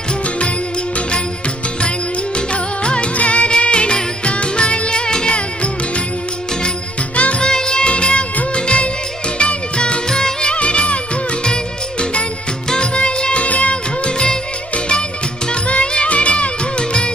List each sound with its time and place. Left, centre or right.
2.3 s music: left
3.2 s music: left
3.6 s music: left
7.2 s music: left
7.4 s music: left
10.0 s music: centre
10.5 s music of bollywood: left
12.0 s music: left
12.6 s music: left
13.5 s music: left
14.0 s music: left
15.7 s music: left